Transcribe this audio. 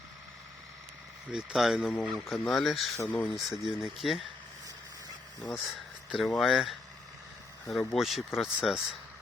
Вітаю на моєму каналі, шановні садівники. У нас триває робочий процес.